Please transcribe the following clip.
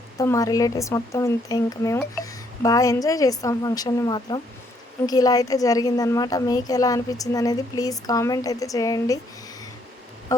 మా రిలేటివ్స్ మొత్తం ఇంతే. ఇంకా మేము బాగా ఎంజాయ్ చేస్తాం ఫంక్షన్ని మాత్రం. ఇంక ఇలా అయితే జరిగిందనమాట. మీకు ఎలా అనిపించింది అనేది ప్లీజ్ కామెంట్ అయితే చేయండి.